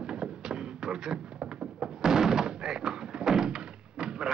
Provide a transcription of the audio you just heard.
Forse... Ecco.